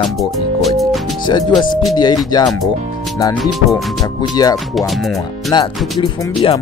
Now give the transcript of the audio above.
Jambo ikoje. Ukishajua spidi ya hili jambo, na ndipo mtakuja kuamua. Na tukilifumbia.